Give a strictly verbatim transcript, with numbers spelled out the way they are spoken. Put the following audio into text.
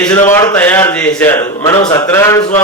చేసిన వాడు తయారు చేశాడు. మనం సత్యనారాయణ స్వామి.